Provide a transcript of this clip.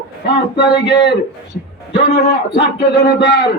5 তারিখের ছাত্র জনতার।